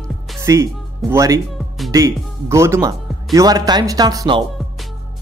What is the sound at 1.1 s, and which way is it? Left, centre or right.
Speech, centre.